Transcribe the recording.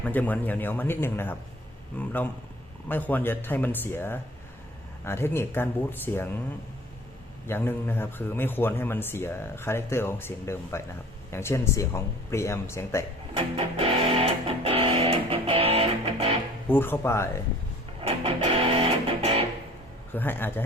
มันจะเหมือนเหนียวเหนียวๆมานิดนึงนะครับ เราไม่ควรจะให้มันเสีย เทคนิคการ boost เสียง อย่างหนึ่งนะครับ คือไม่ควรให้มันเสีย character ของเสียงเดิมไปนะครับ อย่างเช่นเสียงของ preamp เสียงแตก boost เข้าไป คือให้อาจจะ